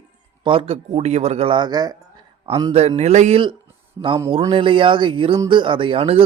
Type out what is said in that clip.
பார்க்கக்கூடியவர்களாக, அந்த நிலையில் நாம் ஒரு நிலையாக இருந்து அதை அணுக.